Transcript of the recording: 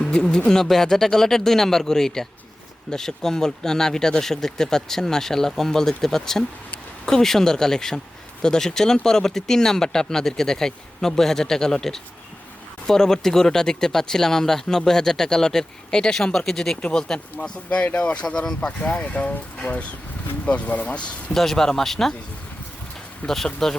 90,000 টাকা লটের 2 নাম্বার গরু এটা। দর্শক কম্বল নাভিটা দর্শক দেখতে পাচ্ছেন, মাশাআল্লাহ কম্বল দেখতে পাচ্ছেন, খুবই সুন্দর কালেকশন। তো দর্শক চলুন পরবর্তী 3 নাম্বারটা আপনাদেরকে দেখাই 90,000 টাকা লটের। পরবর্তী গরুটা দেখতে পাচ্ছিলাম আমরা 90,000 টাকা লটের, এটা সম্পর্কে যদি একটু বলতেন। মাসুদ ভাই, এটাও অসাধারণ পাকড়া, এটাও বয়স 10-12 মাস। 10-12 মাস না? জি জি। দর্শক 10।